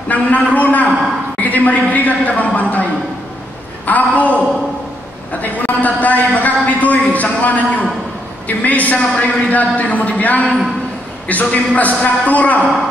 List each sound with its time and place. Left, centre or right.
0.1 s a man's voice: left
5.4 s a man's voice: left